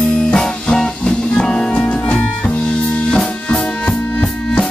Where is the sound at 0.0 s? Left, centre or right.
Centre.